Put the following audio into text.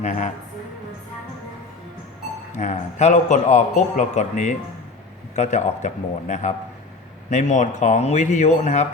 นะฮะ ถ้าเรากดออกปุ๊บเรากดนี้ ก็จะออกจากโหมดนะครับ ในโหมดของวิทยุนะครับ